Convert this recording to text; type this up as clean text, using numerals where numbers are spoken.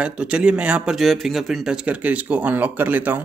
तो चलिए मैं यहाँ पर जो है फिंगरप्रिंट टच करके इसको अनलॉक कर लेता हूँ।